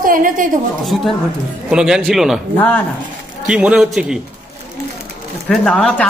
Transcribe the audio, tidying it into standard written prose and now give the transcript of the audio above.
তো এনেতেই তো ভর্তি। হসপিটাল ভর্তি। কোনো জ্ঞান ছিল না? না না। কি মনে হচ্ছে কি? ফের দাঁড়াতে।